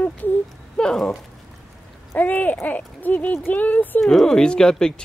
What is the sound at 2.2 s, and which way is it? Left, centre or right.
Speech, left.